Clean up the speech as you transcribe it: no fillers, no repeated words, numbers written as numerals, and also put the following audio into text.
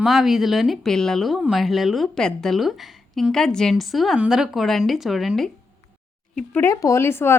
మా వీధిలోని పిల్లలు, మహిళలు, పెద్దలు, ఇంకా జెంట్స్ అందరూ కూడా అండి. చూడండి, ఇప్పుడే పోలీసు వారు.